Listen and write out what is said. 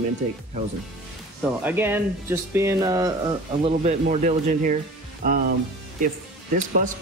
Intake housing. So again, just being a little bit more diligent here. If this bus